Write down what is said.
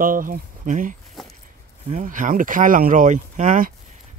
Tơ không? Đấy. Đó, hãm được 2 lần rồi ha.